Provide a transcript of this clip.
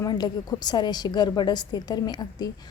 म्हटलं की खूप सारी अशी गडबड असते, तर मी अगदी.